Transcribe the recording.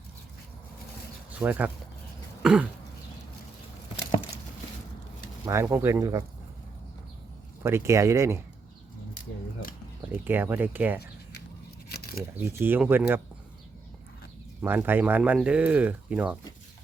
สวยครับ หมานของเพิ่นอยู่ครับ พอได้แก่อยู่ได้นี่ แก่อยู่ครับ พอได้แก่พอได้แก่ นี่ล่ะวิธีของเพิ่นครับหมานไผหมานมันเด้อพี่น้อง